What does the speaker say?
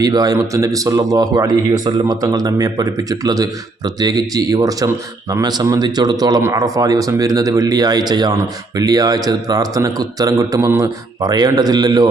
ഹബീബായ മുത്തുനബി സല്ലല്ലാഹു അലൈഹി വസല്ലമ തങ്ങൾ നമ്മെ പഠിപ്പിച്ചിട്ടുള്ളത്. പ്രത്യേകിച്ച് ഈ വർഷം നമ്മെ സംബന്ധിച്ചിടത്തോളം അറഫാ ദിവസം വരുന്നത് വെള്ളിയാഴ്ചയാണ്. വെള്ളിയാഴ്ച പ്രാർത്ഥനയ്ക്ക് ഉത്തരം കിട്ടുമെന്ന് പറയേണ്ടതില്ലല്ലോ.